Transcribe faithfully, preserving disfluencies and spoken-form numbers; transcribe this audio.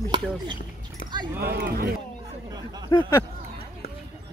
Mich aus.